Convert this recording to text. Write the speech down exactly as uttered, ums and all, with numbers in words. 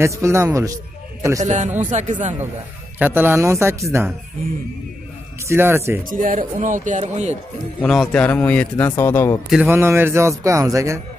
Nechi puldan bo'lishdi? Qilishdi. Kattalarni o'n sakkizdan qildi. Kattalarni o'n sakkizdan. Hmm. Kichiklarichi? Kichiklari o'n olti yarim, o'n yetti. o'n olti yarim, o'n yettidan savdo bo'libdi. Telefon nomeringizni yozib qo'yamiz, aka.